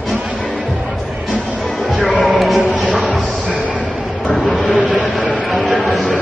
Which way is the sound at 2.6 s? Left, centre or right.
Right.